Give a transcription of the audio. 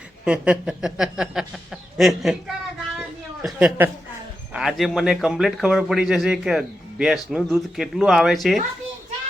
આજે મને કમ્પ્લીટ ખબર પડી જશે કે ભેંસનું દૂધ કેટલું આવે છે.